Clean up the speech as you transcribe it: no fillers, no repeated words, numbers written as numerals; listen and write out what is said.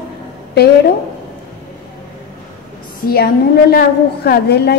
Pero si anulo la aguja de la